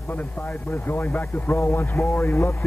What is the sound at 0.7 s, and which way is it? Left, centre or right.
Speech, left.